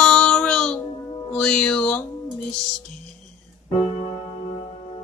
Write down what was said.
Tomorrow, will you want me still?